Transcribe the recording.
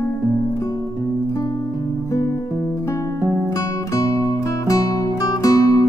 (no speech)